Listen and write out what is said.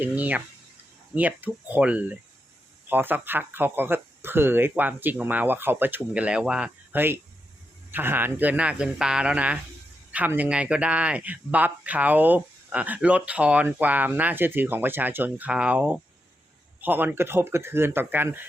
จะเงียบ เงียบทุกคนเลย พอสักพักเขาก็เผยความจริงออกมาว่าเขาประชุมกันแล้วว่า เฮ้ย ทหารเกินหน้าเกินตาแล้วนะ ทำยังไงก็ได้ บัฟเขา ลดทอนความน่าเชื่อถือของประชาชนเขา เพราะมันกระทบกระเทือนต่อการ